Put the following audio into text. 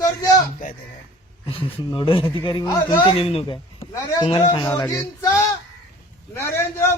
Nodal अधिकारी म्हणून तुमची नेमणूक आहे, तुम्हाला सांगावं लागेल. नरेंद्र.